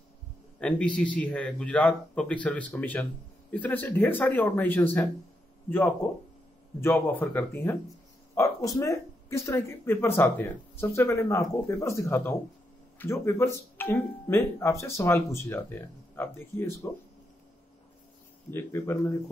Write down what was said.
NBCC है, Gujarat public service commission, इस तरह से ढेर सारी ऑर्गेनाइजेशंस हैं जो आपको जॉब ऑफर करती हैं। और उसमें किस तरह के पेपर्स आते हैं, सबसे पहले मैं आपको पेपर्स दिखाता हूं, जो पेपर्स इनमें आपसे सवाल पूछे जाते हैं। आप देखिए इसको, ये एक पेपर मैंने।